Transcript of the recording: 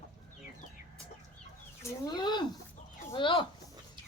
Hello.